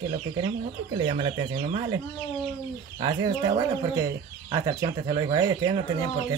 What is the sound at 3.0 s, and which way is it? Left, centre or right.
Speech, centre.